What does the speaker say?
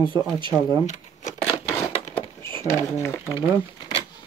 Açalım. Şöyle yapalım.